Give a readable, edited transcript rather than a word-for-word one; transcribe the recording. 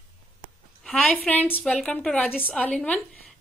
Hi friends, welcome to Raji's all in one.